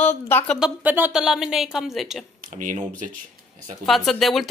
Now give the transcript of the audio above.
Dacă dăm pe notă la mine e cam 10. La mine e 80. Față de ultimul.